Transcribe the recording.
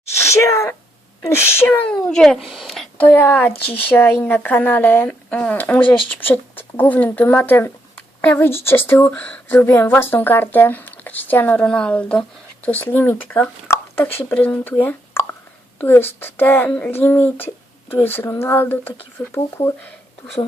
Siema ludzie, to ja dzisiaj na kanale, może jeszcze przed głównym tematem, jak widzicie z tyłu zrobiłem własną kartę Cristiano Ronaldo, to jest limitka, tak się prezentuje. Tu jest ten limit, tu jest Ronaldo taki wypukły, tu są